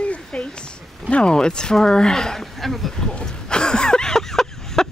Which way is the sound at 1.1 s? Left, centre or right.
Centre.